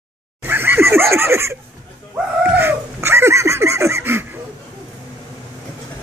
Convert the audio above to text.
(no speech)